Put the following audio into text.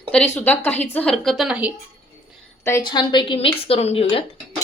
तरीसुद्धा काहीच हरकत नाही. तर हे छानपैकी मिक्स करून घेऊयात.